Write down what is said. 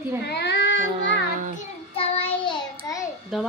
हाँ। दवाई।